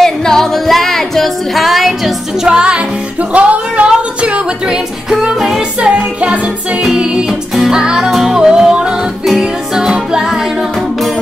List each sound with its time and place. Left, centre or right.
0.0 s music: centre
2.4 s music: centre
5.3 s music: centre
5.8 s music: right